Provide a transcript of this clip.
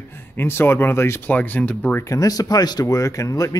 Inside one of these plugs into brick, and they're supposed to work. And let me